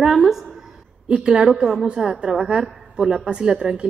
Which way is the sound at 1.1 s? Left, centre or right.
Centre.